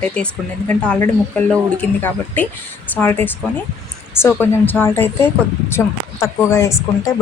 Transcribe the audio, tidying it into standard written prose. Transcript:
అయితే వేసుకోండి, ఎందుకంటే ఆల్రెడీ ముక్కల్లో ఉడికింది కాబట్టి సాల్ట్ వేసుకొని, సో కొంచెం సాల్ట్ అయితే కొంచెం తక్కువగా వేసుకుంటే.